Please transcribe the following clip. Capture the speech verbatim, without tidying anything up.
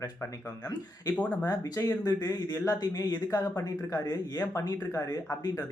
Press பண்ணிக்கோங்க. இப்போ நம்ம விஜய் இருந்துட்டு இது எல்லாத்தையுமே எதுக்காக பண்ணிட்டு இருக்காரு, ஏன் பண்ணிட்டு இருக்காரு அப்படின்றது.